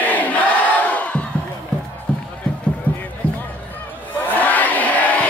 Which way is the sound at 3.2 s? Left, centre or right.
Centre.